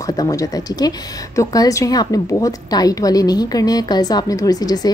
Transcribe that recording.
ख़त्म हो जाता है, ठीक है। तो कर्ल्स जो है आपने बहुत टाइट वाले नहीं करने हैं, कर्ल्स आपने थोड़ी सी जैसे।